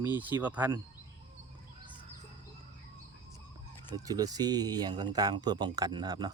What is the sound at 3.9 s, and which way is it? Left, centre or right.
Speech, centre.